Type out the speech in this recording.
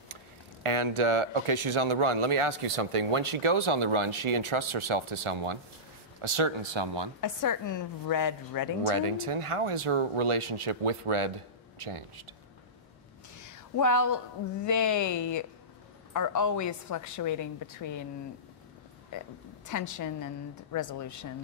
And, okay, she's on the run. Let me ask you something. When she goes on the run, she entrusts herself to someone, a certain someone. A certain Red Reddington. Reddington. How has her relationship with Red changed? Well, they are always fluctuating between tension and resolution.